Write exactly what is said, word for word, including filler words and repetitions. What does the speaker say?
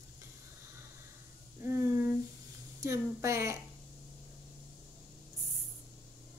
Hmm, nyampe.